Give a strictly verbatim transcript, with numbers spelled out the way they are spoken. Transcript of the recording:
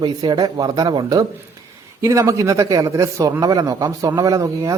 പൈസയുടെ വർധനവുണ്ട്. ഇനി നമുക്ക് ഇന്നത്തെ കേരളത്തിലെ സ്വർണ്ണവില നോക്കാം. സ്വർണ്ണവില നോക്കിക്കഴിഞ്ഞാൽ.